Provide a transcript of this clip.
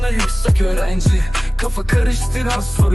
Yüksek öğrenci, kafa karıştıran soru.